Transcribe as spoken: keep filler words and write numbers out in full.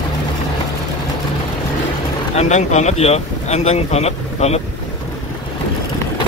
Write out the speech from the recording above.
Enteng banget ya, enteng banget banget.